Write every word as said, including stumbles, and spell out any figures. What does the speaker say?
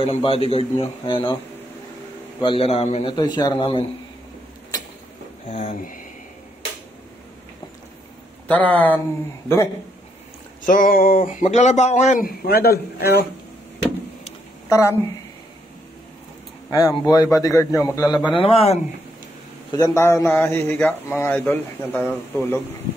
Ng bodyguard nyo. Ayan o. Tuwalya namin. Ito yung C R namin. Ayan. Taran! Dumi! So, maglalaba ako ngayon, mga idol. Ayan o. Taran! Ayan, buhay bodyguard nyo. Maglalaba na naman. So, dyan tayo nahihiga, mga idol. Dyan tayo natutulog.